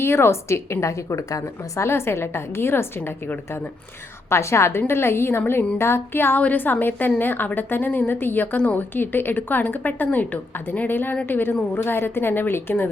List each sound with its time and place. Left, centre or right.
0.0 s a woman's voice: left
1.9 s a woman's voice: left
4.3 s a woman's voice: left
6.4 s a woman's voice: left